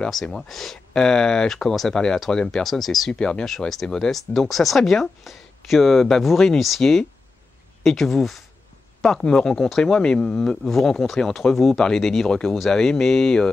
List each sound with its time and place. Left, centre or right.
0.1 s speech: centre
3.1 s speech: centre
3.4 s speech: centre
9.2 s speech: centre